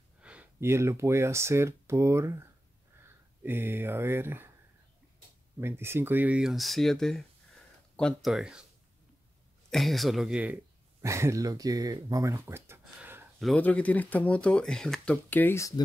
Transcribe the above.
Y él lo puede hacer por, a ver, 25 dividido en 7, ¿cuánto es? Es eso lo que más o menos cuesta. Lo otro que tiene esta moto es el top case de